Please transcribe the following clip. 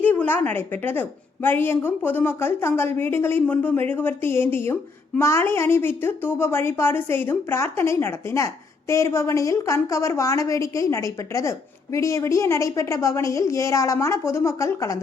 உலா நடைபெற்றது. வழியெங்கும் பொதுமக்கள் தங்கள் வீடுகளின் முன்பு மெழுகுவர்த்தி ஏந்தியும் மாலை அணிவித்து தூப வழிபாடு செய்தும் பிரார்த்தனை நடத்தினர். தேர்பவனியில் கண்கவர் வானவேடிக்கை நடைபெற்றது. விடிய விடிய நடைபெற்ற பவனியில் ஏராளமான பொதுமக்கள் கலந்து.